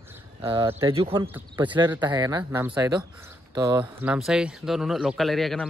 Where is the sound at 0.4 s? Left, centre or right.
Centre.